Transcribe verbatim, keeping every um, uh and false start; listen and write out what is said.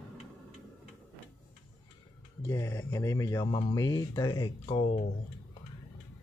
យេថ្ងៃនេះមកយកម៉ាមីទៅអេកូ។